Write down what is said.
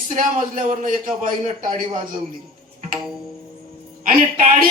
तिसऱ्या मजल्यावरनं एका बाईनं टाळी वाजवली आणि टाळी.